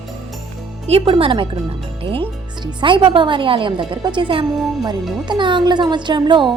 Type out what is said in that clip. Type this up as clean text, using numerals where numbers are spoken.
ఇప్పుడు మనం ఎక్కడున్నామంటే శ్రీ సాయిబాబా వారి ఆలయం దగ్గరకు వచ్చేసాము. మరి నూతన ఆంగ్ల సంవత్సరంలో